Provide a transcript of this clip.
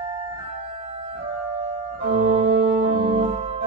(no speech)